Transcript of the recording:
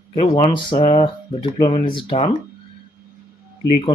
Okay, once the deployment is done, click on